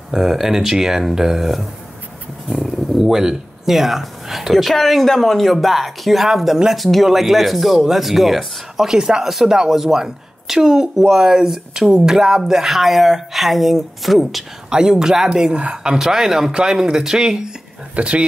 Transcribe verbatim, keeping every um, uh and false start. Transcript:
uh, energy and uh, will. Yeah. You're carrying them on your back. You have them. Let's go. You're like, let's Yes. go, let's go. Yes. Okay, so, so that was one. Two was to grab the higher hanging fruit. Are you grabbing? I'm trying. I'm climbing the tree. The tree.